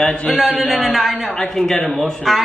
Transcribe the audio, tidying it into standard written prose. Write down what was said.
Magic, No, I know. I can get emotional.